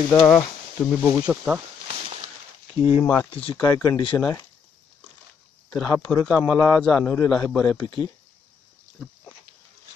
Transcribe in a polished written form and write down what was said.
एकदा तुम्ही बघू शकता की मातीची काय कंडिशन आहे. तर हा फरक आम्हाला जाणवलेला आहे बऱ्यापैकी.